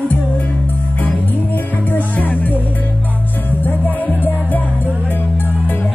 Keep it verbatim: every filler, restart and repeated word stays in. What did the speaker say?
Hari ini aku cantik, cantik bagai bidadari.